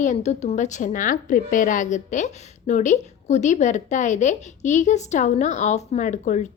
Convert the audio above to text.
ಅಂತೂ ತುಂಬ ಚೆನ್ನಾಗಿ ಪ್ರಿಪೇರ್ ಆಗುತ್ತೆ. ನೋಡಿ, ಕುದಿ ಬರ್ತಾ ಇದೆ. ಈಗ ಸ್ಟವ್ನ ಆಫ್ ಮಾಡ್ಕೊಳ್ತೀನಿ.